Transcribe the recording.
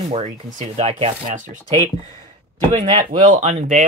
Where you can see the Diecast Masters tape. Doing that will unveil.